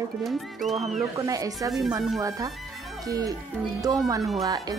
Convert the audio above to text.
Friends, तो हम लोग को ना ऐसा भी मन हुआ था कि दो मन हुआ। एक।